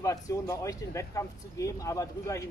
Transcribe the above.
Motivation, bei euch den Wettkampf zu geben, aber darüber hinaus.